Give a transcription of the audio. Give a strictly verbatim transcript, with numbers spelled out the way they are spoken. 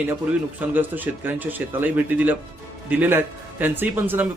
महिन्यापूर्वी नुकसानग्रस्त शेतकऱ्यांच्या शेतालाही भेटी दिल्या दिलेल्या आहेत, त्यांचेही पंचनामे.